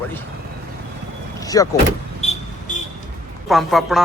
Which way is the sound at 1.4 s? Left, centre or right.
Centre.